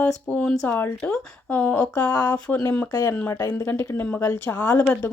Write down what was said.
Spoon salt, ఒక half నిమ్మకాయ అనమాట. ఎందుకంటే ఇక్కడ నిమ్మకాయలు చాలా పెద్దగా.